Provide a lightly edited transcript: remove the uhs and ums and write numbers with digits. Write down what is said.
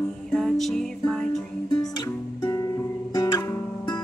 Achieve my dreams.